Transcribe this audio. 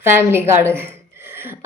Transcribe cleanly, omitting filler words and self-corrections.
Family card.